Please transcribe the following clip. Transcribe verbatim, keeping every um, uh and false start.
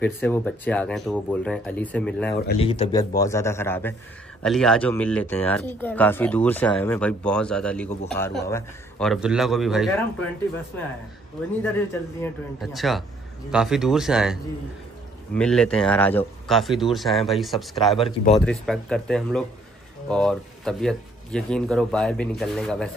फिर से वो बच्चे आ गए तो वो बोल रहे हैं अली से मिलना है और अली की तबीयत बहुत ज़्यादा ख़राब है। अली आज वो मिल लेते हैं यार, काफ़ी दूर से आए हुए हैं भाई, बहुत ज़्यादा अली को बुखार हुआ हुआ है और अब्दुल्ला को भी भाई। हम ट्वेंटी बस में आए हैं, वो नहीं इधर चलती हैं ट्वेंटी। अच्छा, काफ़ी दूर से आए हैं, मिल लेते हैं यार, आ जाओ, काफ़ी दूर से आए हैं भाई। सब्सक्राइबर की बहुत रिस्पेक्ट करते हैं हम लोग और तबीयत यकीन करो बाहर भी निकलने का वैसे।